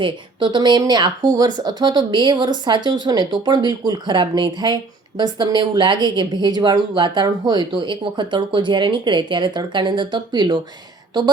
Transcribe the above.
તો તમે એમને આખું વર્ષ અથવા તો 2 વર્ષ સાચવશો ને તો પણ બિલકુલ ખરાબ નહીં થાય. બસ તમને એવું લાગે કે ભેજવાળું વાતાવરણ હોય તો એક વખત તડકો જ્યારે નીકળે ત્યારે તડકાની અંદર તપવી લો તો.